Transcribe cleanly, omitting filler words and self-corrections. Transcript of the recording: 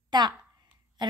Tak.